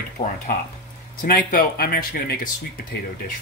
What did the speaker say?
To pour on top. Tonight, though, I'm actually going to make a sweet potato dish.